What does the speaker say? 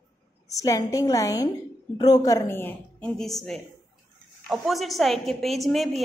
Slanting line draw करनी है in this way. Opposite side के पेज में भी।